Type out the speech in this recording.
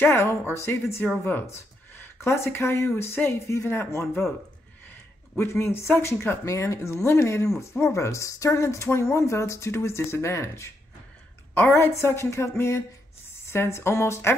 Shadow are safe at 0 votes. Classic Caillou is safe even at 1 vote, which means Suction Cup Man is eliminated with 4 votes, turned into 21 votes due to his disadvantage. Alright, Suction Cup Man, since almost